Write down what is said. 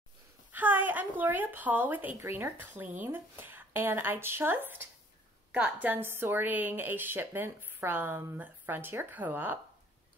Hi, I'm Gloria Paul with A Greener Clean, and I just got done sorting a shipment from Frontier Co-op.